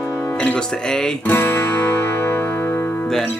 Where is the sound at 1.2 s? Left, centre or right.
Left.